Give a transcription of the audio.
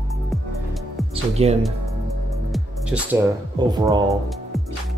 So again, just a overall